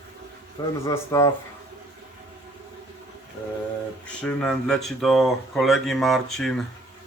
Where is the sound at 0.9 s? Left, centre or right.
Centre.